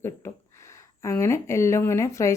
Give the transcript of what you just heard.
കിട്ടും. അങ്ങനെ എല്ലാം ഇങ്ങനെ ഫ്രൈ.